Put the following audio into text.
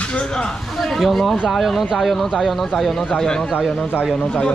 用拢杂，用拢杂，用拢杂，用拢杂，用拢杂，用拢杂，用拢杂，用拢杂。